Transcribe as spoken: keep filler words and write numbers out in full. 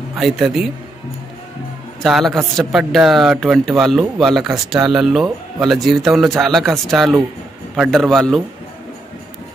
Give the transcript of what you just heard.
అవుతుంది. చాలా కష్టపడ్డటువంటి వాళ్ళు, వాళ్ళ కష్టాలలో వాళ్ళ జీవితంలో చాలా కష్టాలు పడ్డరు వాళ్ళు.